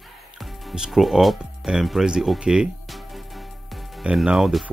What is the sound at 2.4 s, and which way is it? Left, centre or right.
Speech, right.